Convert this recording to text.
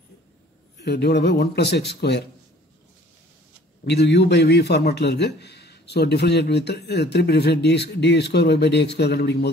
Divide by 1 plus x square. இது you by we ஃபார்மேட்டில் இருக்குது. So differentiate with, திருப்பி differentiate d square y by dx square கண்டுபிடிக்கும் போது.